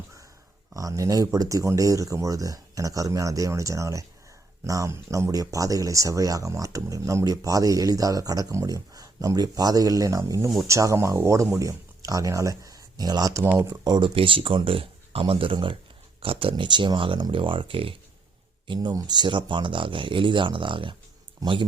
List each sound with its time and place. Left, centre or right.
0.7 s speech: right
13.8 s speech: right
17.3 s speech: right
18.7 s speech: right